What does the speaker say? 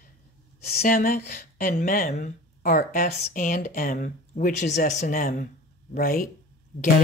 Samech and Mem are S and M, which is S and M, right? Get